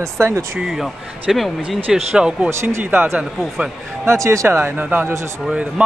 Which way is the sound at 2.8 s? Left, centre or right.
Right.